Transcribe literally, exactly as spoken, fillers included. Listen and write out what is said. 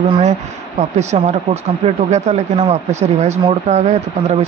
हमने वापस से हमारा कोर्स कंप्लीट हो गया था, लेकिन हम वापस से रिवाइज मोड पे आ गए। तो पंद्रह बीस।